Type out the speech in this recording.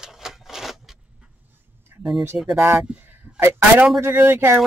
Then you take the back. I don't particularly care.